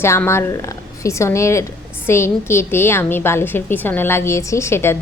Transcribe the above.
জামার পিছনের চেইন কেটে আমি বালিশের পিছনে লাগিয়েছি, সেটা।